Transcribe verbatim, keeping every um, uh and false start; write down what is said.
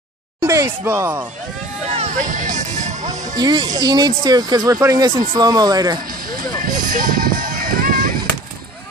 Baseball. You, he needs to, because we're putting this in slow-mo later.